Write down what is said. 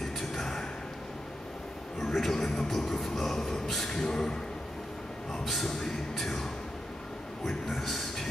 To die. A riddle in the book of love, obscure, obsolete till witnessed.